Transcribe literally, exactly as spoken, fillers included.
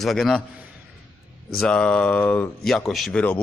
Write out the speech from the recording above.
Volkswagena za jakość wyrobu.